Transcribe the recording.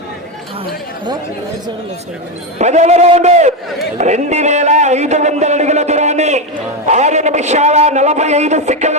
10వ రౌండ్ 2500 అడుగుల దూరాన్ని 6 నిమిషాల 45 సెకండ్ల.